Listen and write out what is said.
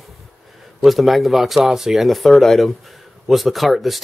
Was the Magnavox Odyssey, and the third item was the cart this